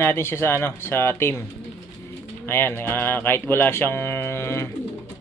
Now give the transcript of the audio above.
Natin siya sa ano, sa team. Ayan, kahit wala siyang